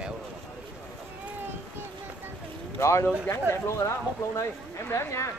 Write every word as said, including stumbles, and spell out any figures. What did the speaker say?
Rồi đường trắng đẹp luôn rồi đó, múc luôn đi. Em đếm nha.